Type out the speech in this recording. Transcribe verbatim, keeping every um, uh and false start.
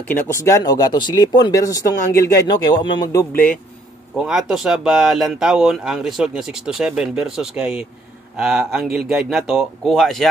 Kinakusgan og ato silipon versus tong angle guide, no, kay wa man magdoble. Kung ato sa balantawon ang result nga six to seven versus kay uh, angle guide nato, kuha siya.